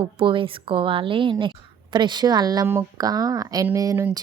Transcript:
ఉప్పు వేసుకోవాలి. Next fresh అల్లం ముక్క 8 నుంచి.